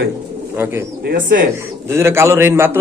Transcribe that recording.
ওকে, ঠিক আছে, দুজোড়া কালো রেন মাত্র।